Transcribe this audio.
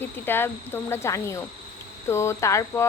তোমরা জানিও। তো তারপর।